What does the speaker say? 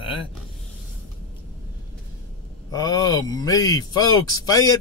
Oh, me, folks, Fayette.